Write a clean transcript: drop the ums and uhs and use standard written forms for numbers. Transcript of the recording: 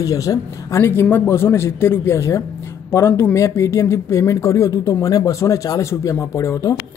જશે. આની કિંમત 270 રૂપિયા છે, પરંતુ મેં પેટીએમથી પેમેન્ટ કર્યું હતું તો મને 240 રૂપિયામાં પડ્યો હતો.